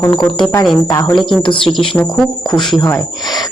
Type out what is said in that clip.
করতে পারেন, তাহলে কিন্তু শ্রীকৃষ্ণ খুব খুশি হয়।